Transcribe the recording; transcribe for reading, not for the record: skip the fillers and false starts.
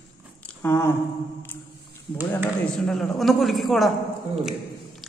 ആ ബോളി നല്ല ടേസ്റ്റ് ഉണ്ടല്ലോ, ഒന്ന് കുലുക്കിക്കോടാ.